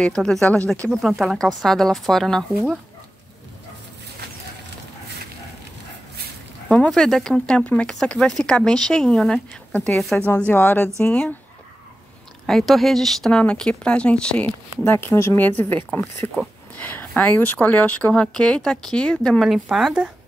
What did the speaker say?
Todas elas daqui, vou plantar na calçada lá fora na rua. Vamos ver daqui um tempo como é que isso aqui vai ficar bem cheinho, né? Plantei essas 11 horazinhas. Aí tô registrando aqui pra gente daqui uns meses ver como que ficou. Aí os coléus que eu arranquei tá aqui, dei uma limpada.